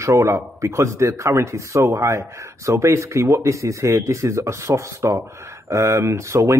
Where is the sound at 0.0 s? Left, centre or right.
Right.